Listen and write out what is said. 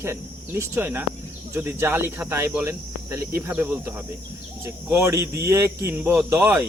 নিশ্চয় না। যদি যা লেখা তাই বলেন তাহলে এভাবে বলতে হবে যে কড়ি দিয়ে কিনবো দই।